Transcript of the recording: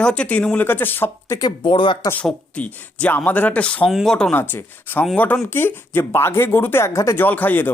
হচ্ছে তৃণমূলের কাছে সব থেকে বড় একটা শক্তি, যে আমাদের একটা সংগঠন আছে। সংগঠন কি, যে বাঘে গরুতে এক ঘাটে জল খাইয়ে দেবো।